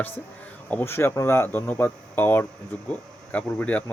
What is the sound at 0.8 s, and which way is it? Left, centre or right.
Speech, left.